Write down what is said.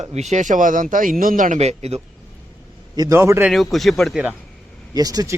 ವಿಶೇಷವಾದಂಥ ಇನ್ನೊಂದು ಅಣಬೆ ಇದು. ಇದು ನೋಡ್ಬಿಟ್ರೆ ನೀವು ಖುಷಿ ಪಡ್ತೀರಾ, ಎಷ್ಟು ಚಿಕ್ಕ.